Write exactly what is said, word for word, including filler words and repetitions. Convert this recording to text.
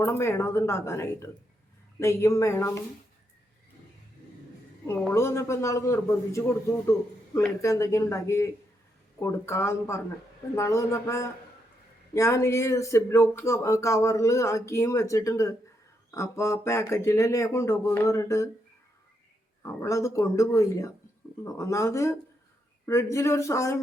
വേണം അത് ഉണ്ടാക്കാനായിട്ട്, നെയ്യും വേണം. മോള് വന്നപ്പോൾ ഇന്നാൾ നിർബന്ധിച്ച് കൊടുത്തു വിട്ടു, പിള്ളേർക്ക് എന്തെങ്കിലും ഉണ്ടാക്കി കൊടുക്കാമെന്ന് പറഞ്ഞ്. ഇന്നാൾ വന്നപ്പോൾ ഞാൻ ഈ സിപ്ലോക്ക് കവറിൽ ആക്കിയും വെച്ചിട്ടുണ്ട്. അപ്പോൾ പാക്കറ്റിലല്ലേ കൊണ്ടുപോകുമെന്ന് പറഞ്ഞിട്ട് അവളത് കൊണ്ടുപോയില്ല. ഒന്നാമത് ഫ്രിഡ്ജിലൊരു സാധനം.